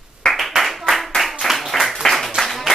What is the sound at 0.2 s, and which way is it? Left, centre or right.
Clapping, left.